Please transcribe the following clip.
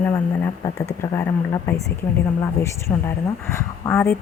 വന്ദന പദ്ധതി പ്രകാരമുള്ള പൈസയ്ക്ക് വേണ്ടി നമ്മൾ അപേക്ഷിച്ചിട്ടുണ്ടായിരുന്നു. ആദ്യത്തെ.